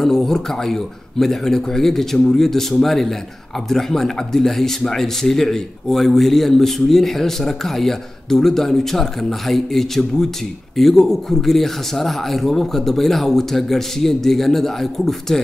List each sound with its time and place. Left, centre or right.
0.0 s speech: centre